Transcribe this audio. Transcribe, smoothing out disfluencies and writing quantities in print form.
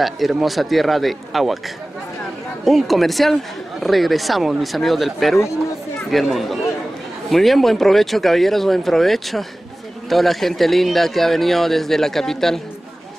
Hermosa tierra de Ahuac. Un comercial, regresamos, mis amigos del Perú y el mundo. Muy bien, buen provecho, caballeros, buen provecho. Toda la gente linda que ha venido desde la capital.